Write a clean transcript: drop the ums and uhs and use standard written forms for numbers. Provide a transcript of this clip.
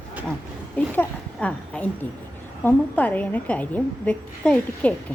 ആ എനിക്ക് മമ്മ പറയണ കാര്യം വ്യക്തമായിട്ട് കേൾക്കണം.